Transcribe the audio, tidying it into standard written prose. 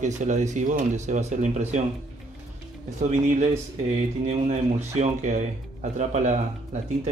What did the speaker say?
Que es el adhesivo donde se va a hacer la impresión. Estos viniles tienen una emulsión que atrapa la tinta.